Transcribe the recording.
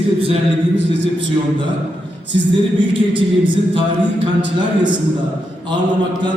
Düzenlediğimiz resepsiyonda sizleri Büyükelçiliğimizin tarihi kanselaryasında ağırlamaktan